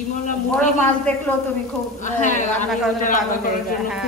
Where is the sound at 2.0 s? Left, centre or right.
Centre.